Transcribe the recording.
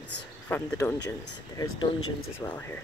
From the dungeons. There's dungeons as well here.